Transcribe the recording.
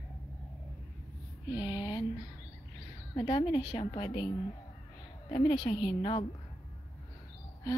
Yan. Madami na siyang hinog.